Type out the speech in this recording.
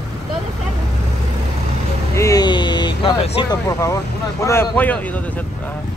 Dos de cerdo. Y cafecito, por favor. Uno de pollo y dos de cerdo. Ajá.